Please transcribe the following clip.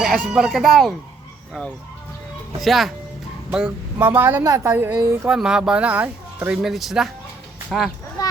Asbar ka daw. Oh. Siya, mamaalam na tayo eh, kuwan, mahaba na ay. 3 minutes na. Ha?